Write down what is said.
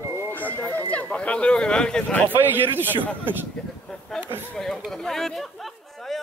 Bakanlara bakıyorum herkes. Kafaya geri düşüyor. Evet.